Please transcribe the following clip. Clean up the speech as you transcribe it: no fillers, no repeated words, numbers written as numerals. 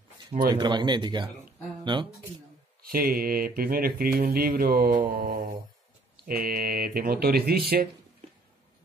Bueno, electromagnética, ¿no? Sí, primero escribí un libro de motores diésel.